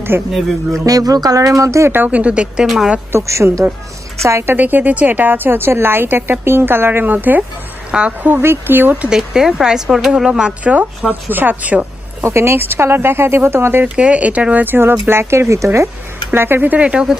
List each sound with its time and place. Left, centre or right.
0.1 s speech: right
0.8 s speech: right
1.9 s speech: right
3.1 s a woman's voice: right
4.6 s a woman's voice: right
7.9 s a woman's voice: centre
8.3 s a woman's voice: right
12.2 s speech: right
13.9 s speech: centre; by 15.9 s right
16.3 s speech: right
16.7 s speech: centre